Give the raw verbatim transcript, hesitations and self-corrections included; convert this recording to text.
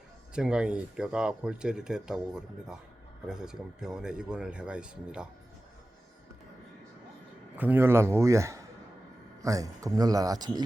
정강이 뼈가 골절이 됐다고 그럽니다. 그래서 지금 병원에 입원을 해가 있습니다. 금요일날 오후에, 아니 금요일날 아침.